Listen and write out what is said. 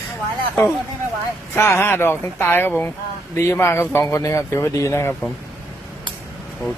ไม่ไหวแล้วสองคนนี้ไม่ไหว ฆ่าห้าดอกถึงตายครับผม ดีมากครับสองคนนี้ครับถือว่าดีนะครับผม